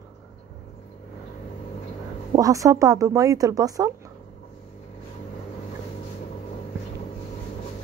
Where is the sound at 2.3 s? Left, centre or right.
Centre.